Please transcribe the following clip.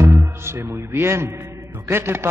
Sé muy bien lo que te pasa.